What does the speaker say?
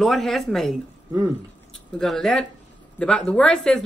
Lord has made. We're going to let, the word says,